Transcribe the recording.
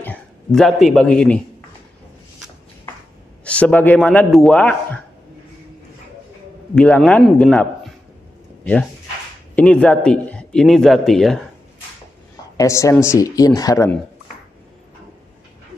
Zati bagi ini. Sebagaimana dua bilangan genap, ya. Ini zati ya. Esensi, inherent.